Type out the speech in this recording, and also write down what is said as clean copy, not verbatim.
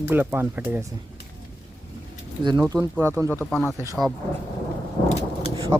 সবগুলো পান ফেটে গেছে। যে নতুন পুরাতন যত পান আছে সব সব।